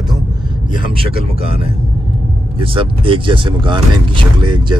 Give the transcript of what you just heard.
हूँ ये हम शक्ल मकान है, ये सब एक जैसे मकान है, इनकी शक्लें एक जैसी।